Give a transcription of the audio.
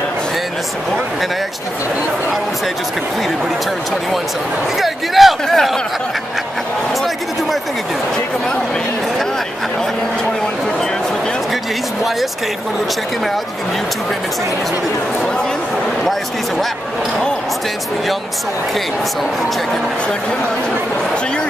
And I actually, I won't say I just completed, but he turned 21, so you gotta get out now. So I get to do my thing again. Kick him out, man. It's time. You know, 21 good years with you. It's good. Yeah, he's YSK. If you want to go check him out, you can YouTube him and see him. He's really good. YSK's a rapper. Oh. Stands for Young Soul King. So go check him out. Check him out. So you're